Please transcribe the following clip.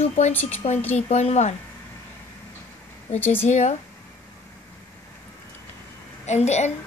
2.6.3.1, which is here, and then